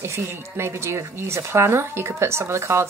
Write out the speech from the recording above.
If you maybe do use a planner, you could put some of the cards